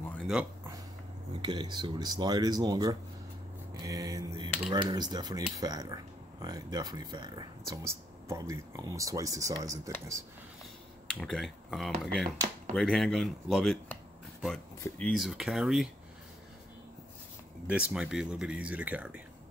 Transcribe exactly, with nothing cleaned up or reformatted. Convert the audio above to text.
Lined up. Okay, so the slide is longer and the Beretta is definitely fatter. All right, definitely fatter. It's almost probably almost twice the size and thickness. Okay, um, again, great handgun, love it, but for ease of carry, this might be a little bit easier to carry.